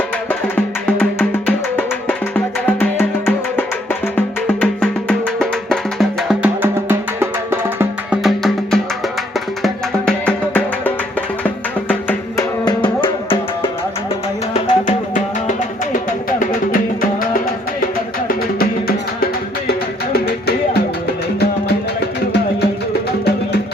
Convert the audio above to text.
ప్రజల మేలు కోరుతూ మన ముందుకొచ్చిండు. ప్రజాపాలన పల్లెలల్లా మహారాజులు మహిళలకు మహాలక్ష్మి పథకం పెట్టి, మహాలక్ష్మి పథకం పెట్టి, మహాలక్ష్మి పథకం పెట్టి అర్హులైన మహిళలకు 2500.